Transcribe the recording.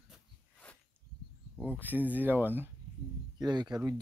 Okusinziira wano kirabika.